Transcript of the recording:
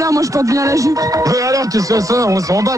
Moi je porte bien la jupe. Mais alors, qu'est-ce que c'est ça? On s'en bat.